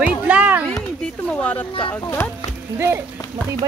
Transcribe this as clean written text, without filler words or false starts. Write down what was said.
Wait lang! Eh, hindi ito mawarat ka agad. Hindi. Matibay.